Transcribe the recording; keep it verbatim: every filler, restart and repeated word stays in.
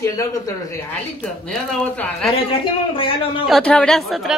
Y el loco te lo regalito. Me da otro abrazo. Pero trajimos un regalo a Mauro. Otro abrazo, otro.